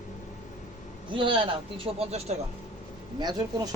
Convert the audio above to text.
বোঝা যায় না। 350 টাকা, মেজর কোনো।